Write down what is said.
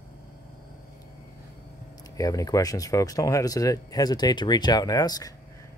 If you have any questions, folks, don't hesitate to reach out and ask.